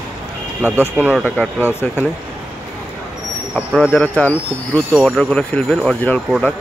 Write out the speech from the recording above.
না, 10-15টা কার্টুন আছে এখানে। আপনারা যারা চান খুব দ্রুত অর্ডার করে ফেলবেন অরিজিনাল প্রোডাক্ট।